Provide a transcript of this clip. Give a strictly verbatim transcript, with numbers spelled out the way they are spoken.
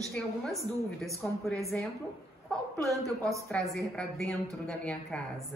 Tem algumas dúvidas, como por exemplo, qual planta eu posso trazer para dentro da minha casa?